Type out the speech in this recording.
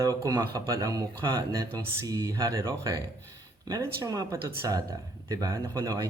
Kumakapal ang mukha na itong si Harry Roque. Meron siyang mga patutsada, 'di ba? Na kuno ay